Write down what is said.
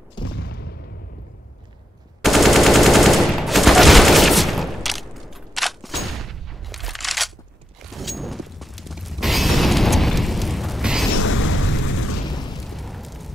(no speech)